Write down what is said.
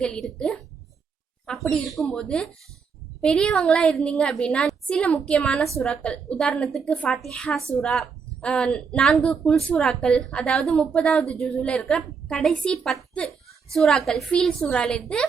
இருக்குது. அப்படி இருக்கும்போது பெரியவங்களா இருந்தீங்க அப்படின்னா சில முக்கியமான சூறாக்கள், உதாரணத்துக்கு ஃபாத்திஹா சூரா, 4 குல் சூறாக்கள், அதாவது 30வது ஜுசுல இருக்கிற கடைசி 10 சூறாக்கள், ஃபீல் சூறாலேருந்து.